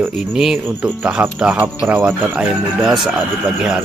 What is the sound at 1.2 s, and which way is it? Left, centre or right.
Speech, right.